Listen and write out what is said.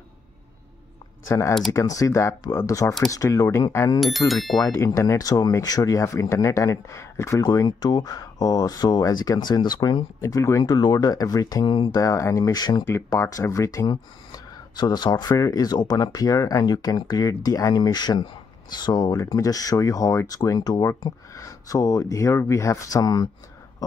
So as you can see, the software is still loading, and it will require internet, so make sure you have internet, and it will going to so as you can see in the screen, it will going to load everything, the animation, clip parts, everything. So the software is open up here and you can create the animation. So let me just show you how it's going to work. So here we have some